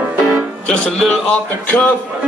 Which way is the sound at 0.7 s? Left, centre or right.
Centre.